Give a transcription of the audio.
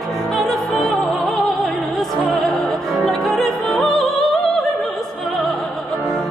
A refiner's fire, like a refiner's fire.